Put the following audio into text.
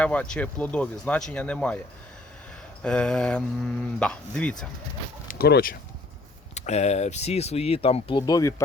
Чи плодові, значення немає. Да, дивіться. Коротше, всі свої там плодові.